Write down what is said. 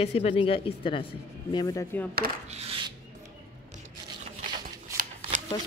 कैसे बनेगा इस तरह से मैं बताती हूँ आपको। फर्स्ट।